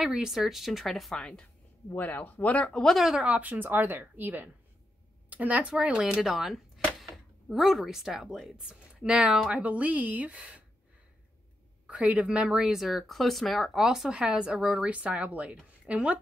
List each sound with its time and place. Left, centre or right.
0.0 s speech: centre
1.1 s a woman's voice: centre
2.0 s speech: left
3.2 s speech: right
11.9 s speech: centre
14.1 s speech: centre